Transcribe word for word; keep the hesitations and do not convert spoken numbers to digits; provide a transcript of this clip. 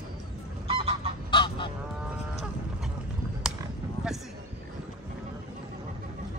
Merci.